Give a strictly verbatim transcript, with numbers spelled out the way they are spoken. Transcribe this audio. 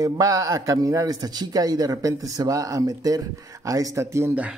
Va a caminar esta chica y de repente se va a meter a esta tienda.